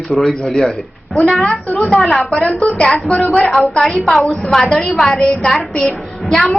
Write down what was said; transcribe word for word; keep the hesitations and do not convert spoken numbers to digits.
सुरळीत झाली आहे. उन्हाळा सुरू झाला, परंतु त्याचबरोबर अवकाळी पाऊस, वादळी वारे, गारपीट यामुळे.